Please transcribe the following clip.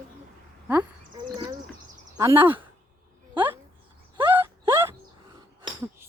అన్నా.